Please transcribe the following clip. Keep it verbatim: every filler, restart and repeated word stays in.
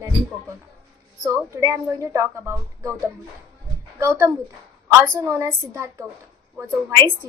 Engineering, Kopargaon. So today I am going to talk about Gautam Buddha. Gautam Buddha, also known as Siddharth Gautam, was a wise.